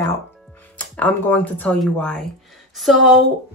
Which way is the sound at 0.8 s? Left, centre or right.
Left.